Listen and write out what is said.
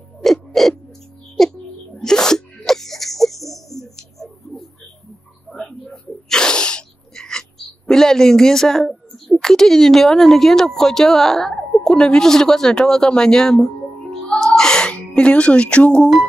Bila aliingiza kitu yenye niliona nikienda kukojoa, kuna vitu zilikuwa zinatoka kama nyama. Nilihisi uchungu.